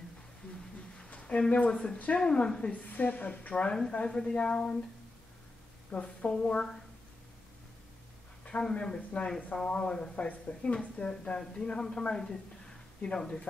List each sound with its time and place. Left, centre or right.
1.1 s a sound: left
1.5 s speech: left
2.7 s a woman's voice: left
3.9 s speech: left
5.9 s a woman's voice: left
8.5 s speech: left
12.1 s speech: centre